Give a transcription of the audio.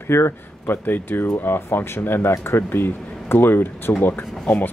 Here, but they do function, and that could be glued to look almost